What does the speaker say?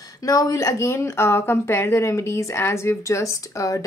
Now we'll again compare the remedies as we've just